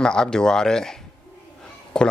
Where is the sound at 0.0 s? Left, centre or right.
Centre.